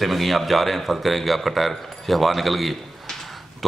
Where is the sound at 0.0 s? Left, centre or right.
Centre.